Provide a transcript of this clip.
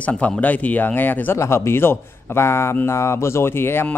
Sản phẩm ở đây thì nghe thì rất là hợp lý rồi. Và vừa rồi thì em.